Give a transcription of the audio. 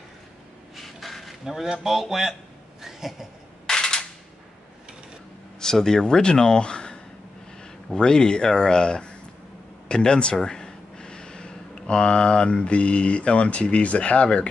Know where that bolt went. So the original condenser on the LMTVs that have air